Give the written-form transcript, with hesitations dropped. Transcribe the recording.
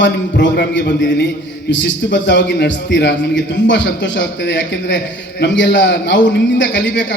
ನಿಮ್ಮ ಪ್ರೋಗ್ರಾಮ್ಗೆ ಬಂದಿದ್ದೀನಿ. ನೀವು ಶಿಸ್ತುಬದ್ಧವಾಗಿ ನಡೆಸ್ತೀರಾ, ನನಗೆ ತುಂಬ ಸಂತೋಷ ಆಗ್ತದೆ. ಯಾಕೆಂದರೆ ನಮಗೆಲ್ಲ ನಾವು ನಿಮ್ಮಿಂದ ಕಲಿಬೇಕಾಗ್ತದೆ.